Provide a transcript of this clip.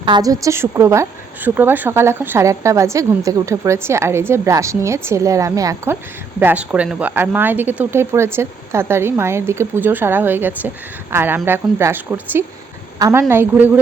আজ হচ্ছে শুক্রবার। শুক্রবার সকাল এখন 8:30 বাজে, ঘুম থেকে উঠে পড়েছি। আর এই যে ব্রাশ নিয়ে ছেলে আর আমি এখন ব্রাশ করে নেবো। আর মা এদিকে তো উঠেই পড়েছে তাড়াতাড়ি, মায়ের দিকে পুজো সারা হয়ে গেছে। আর আমরা এখন ব্রাশ করছি। আমার নাই ঘুরে ঘুরে।